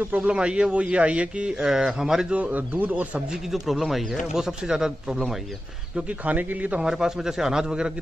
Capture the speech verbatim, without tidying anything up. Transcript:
जो प्रॉब्लम आई है वो ये आई है कि अ, हमारे जो दूध और सब्जी की जो प्रॉब्लम आई है वो सबसे ज़्यादा प्रॉब्लम आई है, क्योंकि खाने के लिए तो हमारे पास में जैसे अनाज वगैरह की।